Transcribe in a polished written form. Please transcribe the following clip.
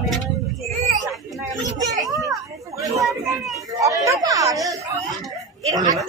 Octopus.